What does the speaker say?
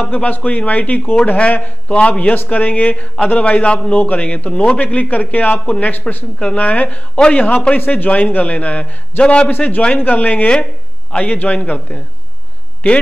आपके पास कोई invitee code है तो आप यस करेंगे, अदरवाइज आप नो करेंगे। तो नो पे क्लिक करके आपको नेक्स्ट प्रश्न करना है और यहां पर इसे ज्वाइन कर लेना है। जब आप इसे ज्वाइन कर लेंगे, आइए ज्वाइन करते हैं। डेट।